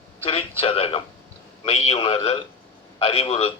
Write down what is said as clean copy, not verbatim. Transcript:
Thiruchathagam மெய்யுணர்தல் அறிவுறு.